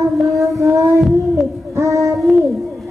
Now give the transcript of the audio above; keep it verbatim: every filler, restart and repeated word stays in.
Arhamar rahimin. Amin.